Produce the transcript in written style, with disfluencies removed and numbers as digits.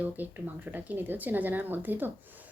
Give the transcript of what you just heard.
ওকে একটু মাংসটা কিনে দিও, চেনা জানার মধ্যেই তো।